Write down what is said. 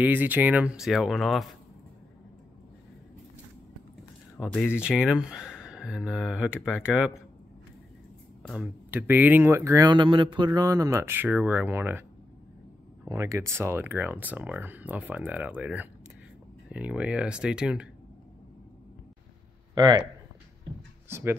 Daisy chain them, see how it went off? I'll daisy chain them and hook it back up. I'm debating what ground I'm going to put it on. I'm not sure where I want a good solid ground somewhere. I'll find that out later. Anyway, stay tuned. All right, so we got